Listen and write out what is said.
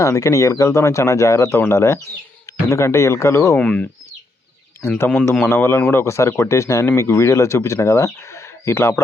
అందుకని ఎలుకలతో చాలా జాగ్రత్తగా ఉండాలి. ఎందుకంటే ఎలుకలు ఇంతకుముందు మన వాళ్ళని కూడా ఒకసారి కొట్టేసినాయని మీకు వీడియోలో చూపించిన కదా. ఇట్లా.